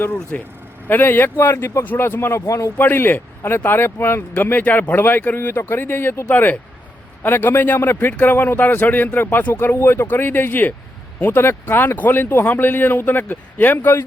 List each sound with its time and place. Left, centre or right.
0.3 s speech: left
0.9 s speech: left
2.5 s speech: left
2.7 s speech: left